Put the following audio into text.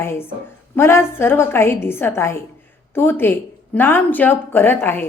आहेस. मला सर्व काही दिसत आहे. तू ते नाम जप करत आहेस.